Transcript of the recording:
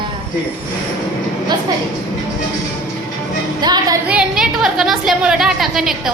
ठीक आहे. बस खाली. डाटा रे नेटवर्क नसल्यामुळे डाटा कनेक्ट.